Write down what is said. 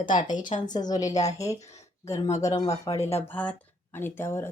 ताटही छान सजवलेले आहे. गरमागरम वाफाळलेला भात आणि त्यावर.